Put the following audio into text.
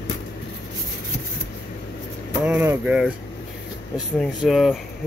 I don't know, guys. This thing's a